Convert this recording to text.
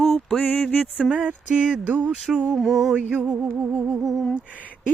Купив від смерті душу мою.